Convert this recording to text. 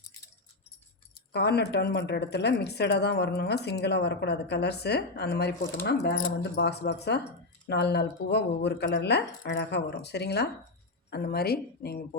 Corner turn பண்ணுற இடத்துல மிக்சடாக தான் வரணுங்க, சிங்கிளாக வரக்கூடாது கலர்ஸு. அந்த மாதிரி போட்டோம்னா மேலே வந்து பாக்ஸ் பாக்ஸாக நாலு நாலு பூவாக ஒவ்வொரு கலரில் அழகாக வரும். சரிங்களா? அந்த மாதிரி நீங்கள்.